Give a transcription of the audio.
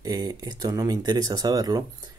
Esto no me interesa saberlo.